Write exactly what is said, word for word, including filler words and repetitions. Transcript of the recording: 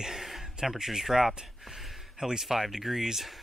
Temperatures dropped at least five degrees.